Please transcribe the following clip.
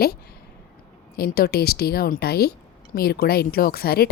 ఎంతో టేస్టీగా ఉంటాయి. మీరు కూడా ఇంట్లో ఒకసారి.